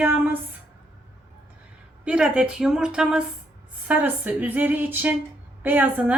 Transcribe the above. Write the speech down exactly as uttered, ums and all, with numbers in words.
Yağımız, bir adet yumurtamız, sarısı üzeri için, beyazını.